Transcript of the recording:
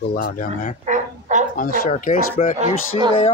Allowed down there on the staircase, but you see they